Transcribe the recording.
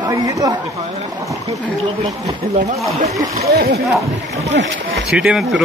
छीटे मत करो।